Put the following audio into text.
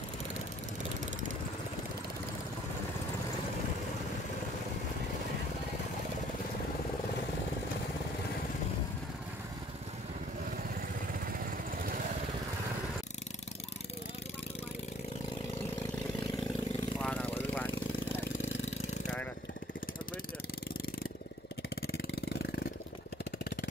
Hoa là bự các bạn. Cây này, hết biết chưa?